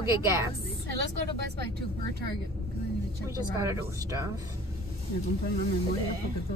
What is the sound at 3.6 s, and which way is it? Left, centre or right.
Speech, centre.